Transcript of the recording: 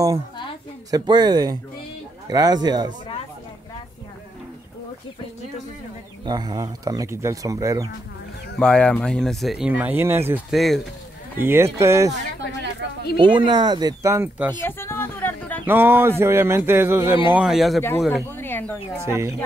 ¿Se puede? Sí. Gracias. Gracias, gracias. Oh, qué fresquito se siente aquí. Ajá, hasta me quité el sombrero. Ajá. Vaya, imagínese, imagínese usted. Y esto es una de tantas. Y eso no va a durar durante No, sí, obviamente eso se moja, ya se pudre. Ya está pudriendo ya. Sí.